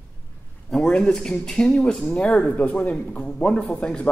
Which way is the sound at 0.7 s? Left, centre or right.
Centre.